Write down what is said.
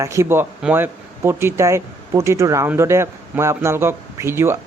ৰাখিব। মই প্ৰতিটো ৰাউণ্ডতে মই আপোনালোকক ভিডিঅ'।